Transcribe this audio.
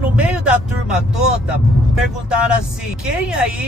No meio da turma toda, perguntaram assim: quem aí